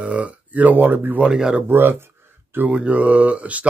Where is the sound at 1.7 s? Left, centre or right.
Right.